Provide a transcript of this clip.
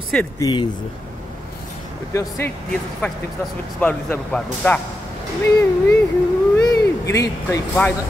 Certeza. Eu tenho certeza que faz tempo que você tá subindo esse barulho, sabe, quadro, não tá? Grita e faz.